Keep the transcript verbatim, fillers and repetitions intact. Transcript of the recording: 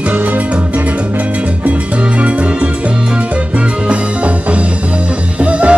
(no speech)